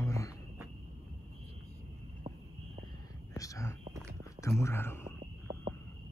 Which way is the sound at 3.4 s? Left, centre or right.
Centre.